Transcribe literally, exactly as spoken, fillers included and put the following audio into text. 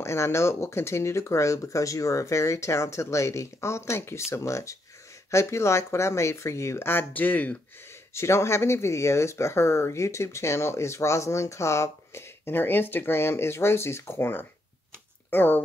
And I know it will continue to grow because you are a very talented lady. Oh, thank you so much. Hope you like what I made for you. I do. She don't have any videos, but her YouTube channel is Rosalyn Cobb, and her Instagram is Rosie's Corner, or